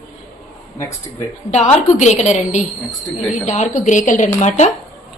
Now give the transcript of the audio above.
Next grey. Dark grey colour అండి. Next grey. Dark grey colour అన్నమాట.